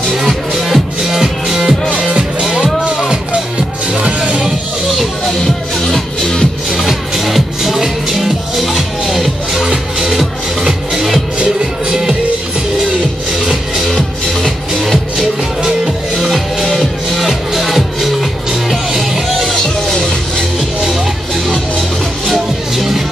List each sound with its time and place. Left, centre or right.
0.6 s music: centre
2.5 s music: right
3.9 s music: right
5.9 s music: centre
6.8 s music: centre
11.9 s music: centre
13.9 s music: centre
14.8 s music: centre
19.5 s music: centre
22.2 s music: centre